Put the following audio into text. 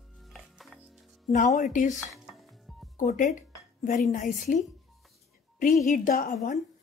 Now it is coated very nicely. Preheat the oven.